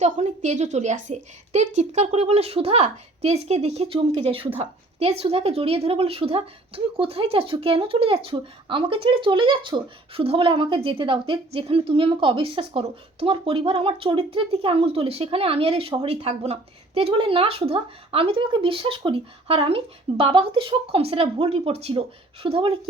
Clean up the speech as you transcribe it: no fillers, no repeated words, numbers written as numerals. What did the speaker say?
তখনই তেজও চলে আসে। তেজ চিৎকার করে বলে, সুধা! তেজকে দেখে চমকে যায় সুধা। তেজ সুধাকে জড়িয়ে ধরে বলে, সুধা তুমি কোথায় যাচ্ছ? কেন চলে যাচ্ছ? আমাকে ছেড়ে চলে যাচ্ছ? সুধা বলে, আমাকে যেতে দাও তেজ, যেখানে তুমি আমাকে অবিশ্বাস করো, তোমার পরিবার আমার চরিত্রের দিকে আঙুল তোলে, সেখানে আমি আর এই শহরেই থাকবো না। তেজ বলে, না সুধা, আমি তোমাকে বিশ্বাস করি, আর আমি বাবা হতে সক্ষম, সেটা ভুল রিপোর্ট ছিল। সুধা বলে, কি?